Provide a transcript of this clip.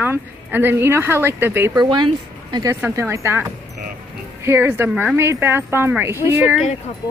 And then you know how like the vapor ones? I guess something like that. Here's the mermaid bath bomb right here. We should get a couple.